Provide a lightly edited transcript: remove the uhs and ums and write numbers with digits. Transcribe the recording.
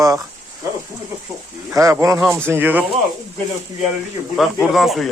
Bax. Qardaş, su burada çoxdur. Hə, bunun hamısını yığıb. Buralar o qədər su gəlirdi ki, Bax, buradan su.